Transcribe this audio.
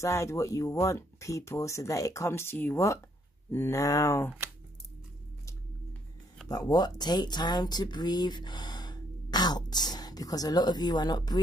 Decide what you want, people, so that it comes to you what? Now. But what? Take time to breathe out, because a lot of you are not breathing.